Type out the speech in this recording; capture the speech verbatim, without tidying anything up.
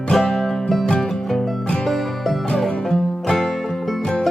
(no speech)